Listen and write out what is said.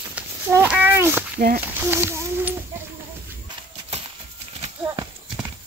Mẹ ai? Dạ.